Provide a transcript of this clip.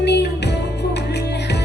বকুল।